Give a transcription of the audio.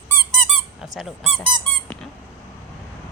เอาซะลูก เอาซะ